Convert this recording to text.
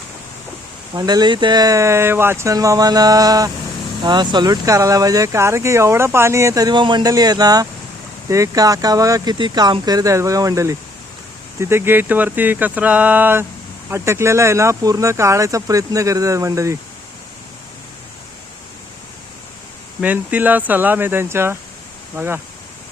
मंडळी, ते वाचन मामाला सल्यूट करायला पाहिजे, कारण की एवढं पाणी आहे तरी मग मंडळी आहे ना, ते काका बघा किती काम करत आहेत बघा मंडळी. तिथे गेटवरती कचरा अटकलेला आहे ना, पूर्ण काढायचा प्रयत्न करत आहेत मंडळी. मेहनतीला सलाम आहे त्यांच्या बघा.